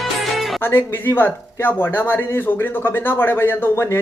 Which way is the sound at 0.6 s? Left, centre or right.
Left.